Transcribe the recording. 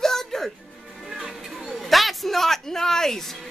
Thunder! That's not nice!